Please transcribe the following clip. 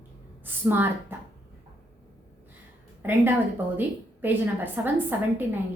ஸ்மார்த்தம். ரெண்டாவது பகுதி page number 779.